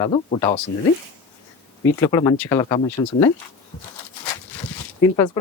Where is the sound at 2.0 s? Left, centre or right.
Centre.